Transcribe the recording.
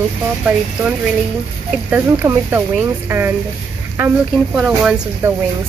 For, but it doesn't come with the wings, and I'm looking for the ones with the wings.